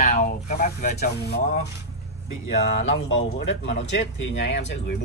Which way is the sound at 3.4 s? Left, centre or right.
Left.